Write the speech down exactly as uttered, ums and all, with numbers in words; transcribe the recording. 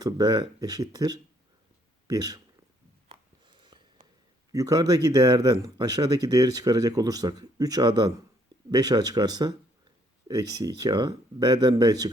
B eşittir bir. Yukarıdaki değerden aşağıdaki değeri çıkaracak olursak üç a'dan beş a çıkarsa eksi iki a, b'den b çıkar.